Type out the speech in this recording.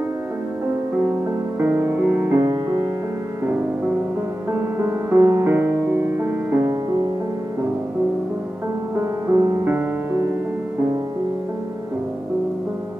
(no speech)